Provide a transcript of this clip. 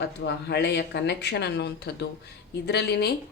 ಅಥವಾ ಹಳೆಯ ಕನೆಕ್ಷನ್ ಅನ್ನುವಂಥದ್ದು, ಇದರಲ್ಲಿನೇ.